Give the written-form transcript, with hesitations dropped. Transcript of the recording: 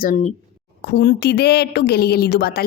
জন্য। খুন্তি দিয়ে একটু গেলি গেলি দেবা। তাহলে।